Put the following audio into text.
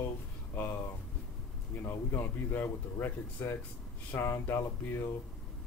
You know, we're gonna be there with the Record Execs, Sean Dollar Bill.